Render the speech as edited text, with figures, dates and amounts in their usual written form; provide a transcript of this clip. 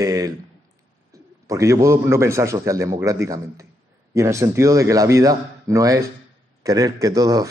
Porque yo puedo no pensar socialdemocráticamente. Y en el sentido de que la vida no es querer que todo